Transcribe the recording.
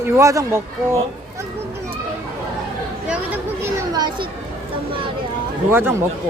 요아정 먹고. 떡볶이 먹고. 여기 떡볶이는 맛있단 말이야. 요아정 먹고.